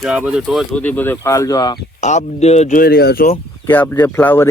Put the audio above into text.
જો આ બધું ટોચ સુધી બધો ફાલ જો આ. આપ જે જોઈ રહ્યા છો કે આપ જે ફ્લાવર.